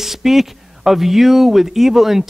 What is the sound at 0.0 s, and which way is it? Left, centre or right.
Speech, centre.